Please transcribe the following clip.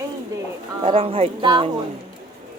Hindi. Parang heart yung Dahon. ano.